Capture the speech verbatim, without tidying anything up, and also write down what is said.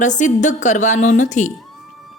પ્રસિદ્ધ કરવાનો નથી.